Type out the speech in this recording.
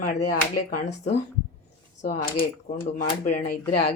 ಮಾಡಿದೆ, ಆಗಲೇ ಕಾಣಿಸ್ತು. ಸೊ ಹಾಗೆ ಇಟ್ಕೊಂಡು ಮಾಡಿಬಿಡೋಣ, ಇದ್ದರೆ.